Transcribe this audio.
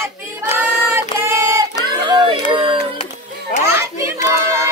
Happy birthday to you. Happy.